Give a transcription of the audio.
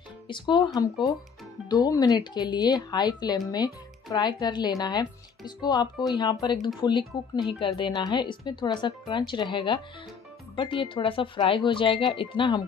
इसको हमको 2 मिनट के लिए हाई फ्लेम में फ्राई कर लेना है। इसको आपको यहाँ पर एकदम फुल्ली कुक नहीं कर देना है, इसमें थोड़ा सा क्रंच रहेगा, बट ये थोड़ा सा फ्राई हो जाएगा, इतना।